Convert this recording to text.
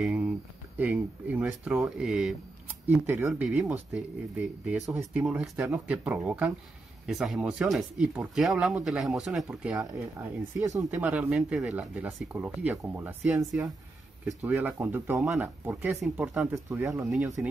En nuestro interior vivimos de esos estímulos externos que provocan esas emociones. ¿Y por qué hablamos de las emociones? Porque en sí es un tema realmente de la psicología, como la ciencia que estudia la conducta humana. ¿Por qué es importante estudiar los niños y niñas?